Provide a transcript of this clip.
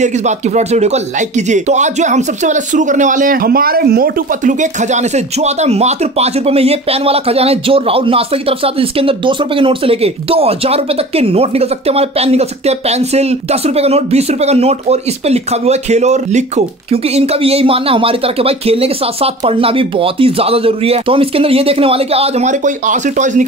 किस बात की, फटाफट से वीडियो को लाइक कीजिए। तो आज जो है हम सबसे पहले शुरू करने वाले हैं हमारे मोटू पतलू के खजाने से, जो आता है मात्र 5 रुपए में। ये पेन वाला खजाना है जो राहुल नाश्ता की तरफ से आता है, जिसके अंदर 200 रुपए के नोट से लेके 2000 रुपए तक के नोट निकल सकते हैं, हमारे पेन निकल सकते हैं, पेंसिल, 10 रुपए का नोट, 20 रुपए का नोट। और इस पे लिखा भी हुआ है खेलो और लिखो, क्योंकि इनका भी यही मानना है हमारी तरह के भाई खेलने के साथ साथ पढ़ना भी बहुत ही ज्यादा जरूरी है। तो हम इसके अंदर ये देखने वाले कि आज हमारे कोई आरसी टॉयज निकल।